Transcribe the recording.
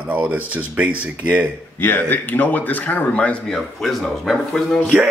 Oh, that's just basic, yeah. Yeah, you know what? This kind of reminds me of Quiznos. Remember Quiznos? Yeah.